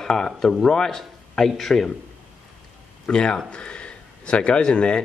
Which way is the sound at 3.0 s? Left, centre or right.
Left.